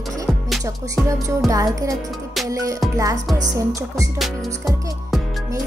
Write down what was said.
देखिए मैं choco syrup जो डाल के रखी थी पहले ग्लास में, same choco syrup use करके मैं।